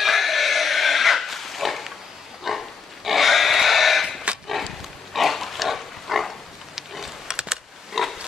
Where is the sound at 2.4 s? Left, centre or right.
Centre.